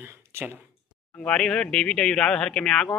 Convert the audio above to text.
चलो संगवारी हो, डेविड अउ युवराज धर के मैं आ गो।